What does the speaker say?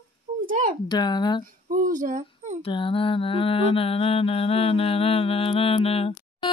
Who's there? Da-na. Who's there? Da-na-na-na-na-na-na-na-na-na.